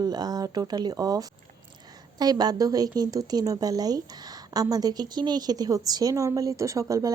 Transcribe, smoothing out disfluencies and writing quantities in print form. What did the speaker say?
Totally off, তাই বাধ্য হয়ে কিন্তু তিন বেলাই আমাদেরকে কিনেই খেতে হচ্ছে। নর্মালি তো সকালবেলা।